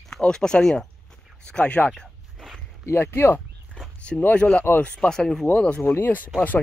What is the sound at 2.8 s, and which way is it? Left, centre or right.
Speech, left.